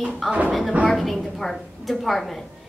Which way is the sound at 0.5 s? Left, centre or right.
Centre.